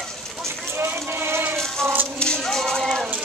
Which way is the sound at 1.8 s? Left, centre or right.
Right.